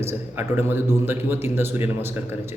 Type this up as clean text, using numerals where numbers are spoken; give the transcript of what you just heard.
आहे. आठवड्यामध्ये दोनदा किंवा तीनदा सूर्यनमस्कार करायचे.